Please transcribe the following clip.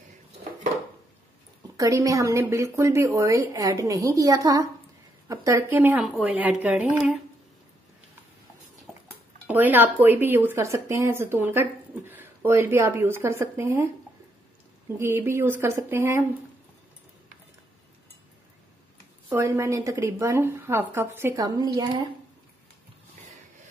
कढ़ी में हमने बिल्कुल भी ऑयल ऐड नहीं किया था। अब तड़के में हम ऑयल ऐड कर रहे हैं। ऑयल आप कोई भी यूज कर सकते हैं, जैतून का ऑयल भी आप यूज कर सकते हैं, घी भी यूज कर सकते हैं। ऑयल मैंने तकरीबन हाफ कप से कम लिया है।